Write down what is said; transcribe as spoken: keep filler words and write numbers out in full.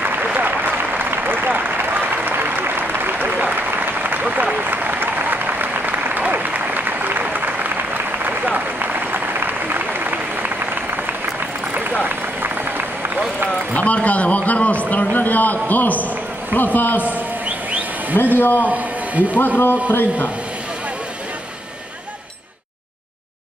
La marca de Juan Carlos extraordinaria, dos plazas, medio y cuatro treinta.